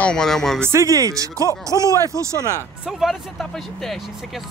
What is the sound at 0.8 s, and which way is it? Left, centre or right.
Speech, right.